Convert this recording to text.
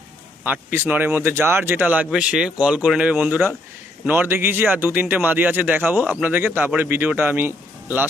8 piece নরের মধ্যে যার যেটা লাগবে সে কল করে নেবে বন্ধুরা। নর দেখিয়েছি, আর দু তিনটে মাদি আছে দেখাবো আপনাদেরকে, তারপরে ভিডিওটা আমি লাস্ট।